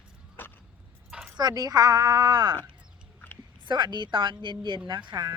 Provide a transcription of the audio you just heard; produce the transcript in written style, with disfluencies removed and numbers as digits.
สวัสดีค่ะ สวัสดีตอนเย็นๆนะคะ